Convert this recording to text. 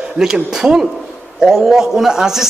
Lekin pul Alloh uni aziz.